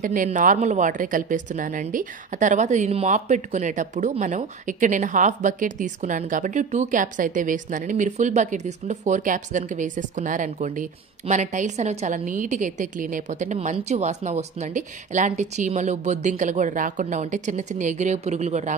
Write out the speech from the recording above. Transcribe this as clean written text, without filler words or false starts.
అంటే నేను నార్మల్ వాటరే కలిపేస్తున్నానండి. ఆ తర్వాత దీన్ని మాప్ పెట్టుకునేటప్పుడు మనం ఇక్కడ నేను హాఫ్ బకెట్ తీసుకున్నాను కాబట్టి 2 క్యాప్స్ అయితే వేస్తున్నానండి. మీరు ఫుల్ బకెట్ తీసుకుంటే 4 క్యాప్స్ కనుక వేసేసుకున్నారనుకోండి, మన టైల్స్ అనేవి చాలా నీట్గా అయితే క్లీన్ అయిపోతాయి. అంటే మంచి వాసన వస్తుందండి. ఎలాంటి చీమలు బొద్దింకలు కూడా రాకుండా ఉంటే, చిన్న చిన్న ఎగిరే పురుగులు కూడా